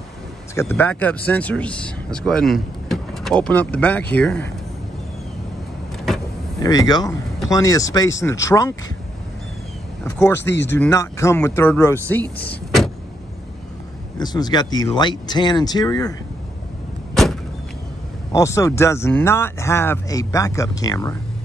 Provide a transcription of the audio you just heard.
It's got the backup sensors. Let's go ahead and open up the back here. There you go. Plenty of space in the trunk. Of course, these do not come with third row seats. This one's got the light tan interior. Also does not have a backup camera.